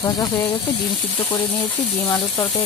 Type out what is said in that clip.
ভাজা হয়ে গেছে, ডিম সিদ্ধ করে নিয়েছি, ডিম আলুর তরকারি।